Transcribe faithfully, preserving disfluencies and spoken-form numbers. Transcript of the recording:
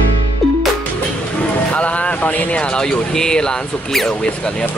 เอาละฮะ ตอนนี้เนี่ยเราอยู่ที่ร้านสุกี้เอลวิสกันเรียบ